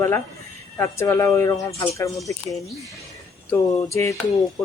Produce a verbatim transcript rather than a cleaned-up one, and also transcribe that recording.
বেলা রাত্রেবেলা ওই রকম হালকার মধ্যে খেয়ে নিই। তো যেহেতু।